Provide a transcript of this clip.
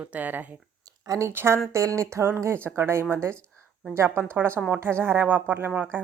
तयार आहे. आणि छान तेल निथळून घ्यायचं कढईमध्येच, म्हणजे आपण थोडासा मोठ्या झाऱ्या वापरल्यामुळं काय.